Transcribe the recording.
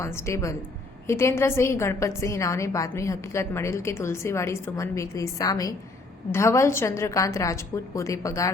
Constable Hitendrasinh Ganpatsinh નાઓને બાતમી હકીકત મળેલ કે તુલસીવાડી સુમન બેકરી સામે ધવલ ચંદ્રકાંત રાજપૂત પોતે પગાર.